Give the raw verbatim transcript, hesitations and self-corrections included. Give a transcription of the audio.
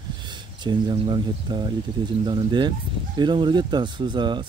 젠장 망했다 이렇게 되진다는데 에라 모르겠다. 수사.